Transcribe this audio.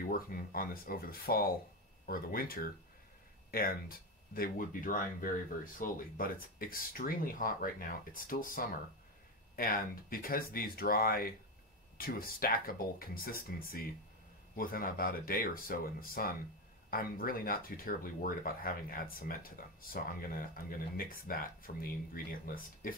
Working on this over the fall or the winter, and they would be drying very, very slowly. But it's extremely hot right now. It's still summer. And because these dry to a stackable consistency within about a day or so in the sun, I'm really not too terribly worried about having to add cement to them. So I'm gonna nix that from the ingredient list. If